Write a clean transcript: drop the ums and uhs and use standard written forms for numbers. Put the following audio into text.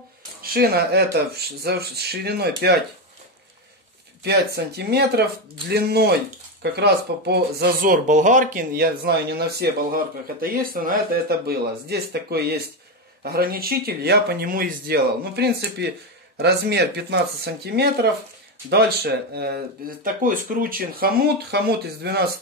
Шина эта шириной 5 сантиметров, длиной как раз по зазор болгарки. Я знаю, не на все болгарках это есть, но на это было. Здесь такой есть ограничитель, я по нему и сделал. Ну, в принципе, размер 15 сантиметров. Дальше такой скручен хомут. Хомут из 12.